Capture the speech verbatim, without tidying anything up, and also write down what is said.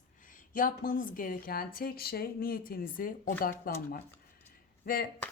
Yapmanız gereken tek şey niyetinize odaklanmak. Ve